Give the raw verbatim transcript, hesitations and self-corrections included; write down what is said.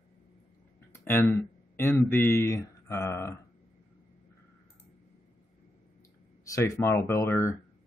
And in the uh, Safe Model Builder.